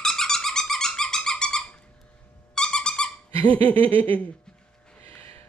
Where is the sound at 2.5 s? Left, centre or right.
Centre.